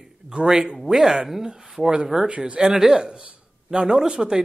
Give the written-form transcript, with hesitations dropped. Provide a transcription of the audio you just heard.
great win for the virtues, and it is. Now notice what they